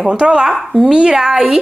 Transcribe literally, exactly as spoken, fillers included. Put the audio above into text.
Controlar, mirai.